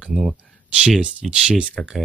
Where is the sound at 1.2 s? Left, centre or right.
Centre.